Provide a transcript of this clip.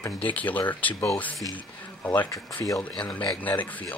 Perpendicular to both the electric field and the magnetic field.